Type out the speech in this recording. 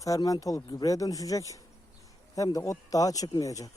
Fermente olup gübreye dönüşecek. Hem de ot daha çıkmayacak.